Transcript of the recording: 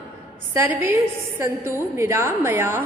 सर्वे सन्तु निरामयाः।